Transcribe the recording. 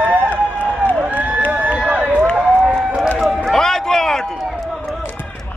Vai, Eduardo!